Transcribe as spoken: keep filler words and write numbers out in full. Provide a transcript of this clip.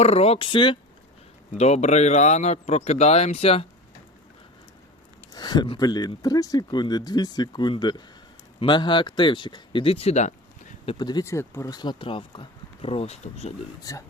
Роксі. Добрий ранок, прокидаємося. Блін, три секунди, дві секунди. Мегаактивчик. Ідіть сюди. Ви подивіться, як поросла травка. Просто вже дивіться.